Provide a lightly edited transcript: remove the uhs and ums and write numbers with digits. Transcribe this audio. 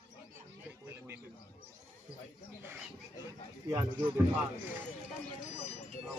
એ હાલો, જો. હા.